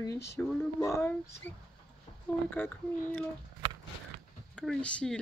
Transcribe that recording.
Крыси улыбаются. Ой, как мило. Крысили.